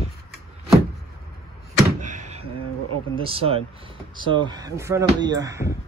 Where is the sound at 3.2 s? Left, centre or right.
Right.